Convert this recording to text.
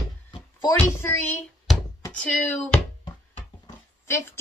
43 to 50.